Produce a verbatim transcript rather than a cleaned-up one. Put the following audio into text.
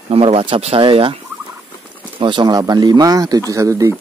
Nomor WhatsApp saya ya, nol delapan lima tujuh satu tiga.